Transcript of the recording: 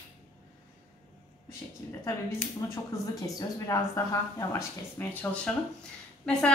Bu şekilde. Tabii biz bunu çok hızlı kesiyoruz. Biraz daha yavaş kesmeye çalışalım. Mesela